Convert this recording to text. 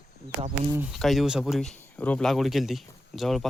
इथं आपण काही दिवसापूर्वी रोप लागवड केली होती जवळपास.